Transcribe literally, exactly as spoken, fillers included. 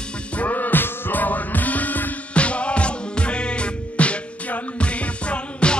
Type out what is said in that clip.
Call me if you need someone.